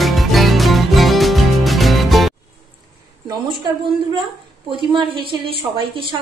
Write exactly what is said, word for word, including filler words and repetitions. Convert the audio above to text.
নমস্কার বন্ধুরা, প্রতিমার হেসেলে সবাইকে স্বাগত।